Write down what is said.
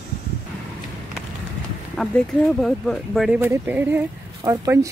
आप देख रहे हो बहुत बड़े बड़े पेड़ हैं और पंछी।